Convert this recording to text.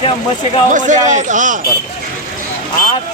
मसेगावमध्ये आहे. हा. आज.